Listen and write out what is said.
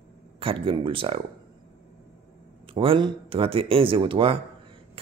4 grenn boul sa yo. Wè l, 31 03.